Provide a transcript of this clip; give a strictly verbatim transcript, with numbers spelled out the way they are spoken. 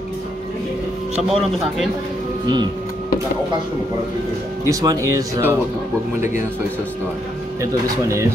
Sabaw lang to sa akin. Mm. This one is uh, Ito, wag, wag mo lagyan ng soy sauce to ah. Ito, this one is.